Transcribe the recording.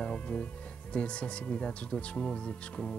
De ter sensibilidades de outros músicos, como